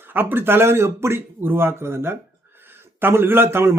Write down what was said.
அப்படி தலைவனை எப்படி உருவாக்குறது என்றால், ஈழ தமிழ்.